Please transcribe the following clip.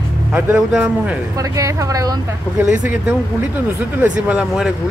¿A usted le gustan las mujeres? ¿Por qué esa pregunta? Porque le dice que tengo un culito, nosotros le decimos a las mujeres culito.